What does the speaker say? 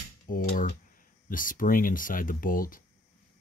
or the spring inside the bolt.